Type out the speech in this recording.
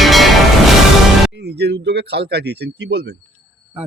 নিজের উদ্যোগে খাল কাটিয়েছেন, কি বলবেন?